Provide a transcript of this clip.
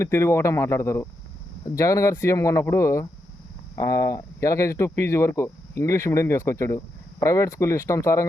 తెలుగు ఒకటే మాట్లాడతారు. జగన్ గారు సీఎంగా ఉన్నప్పుడు LKG to PG వరకు ఇంగ్లీష్ మీడియం తీసుకొచ్చాడు. ప్రైవేట్ స్కూల్ ఇష్టానుసారంగా.